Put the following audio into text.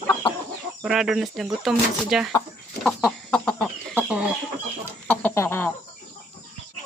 Kurado na siya, gutom na siya.